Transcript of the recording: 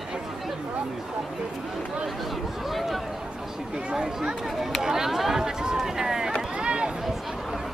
Als hij tegen mij ziet.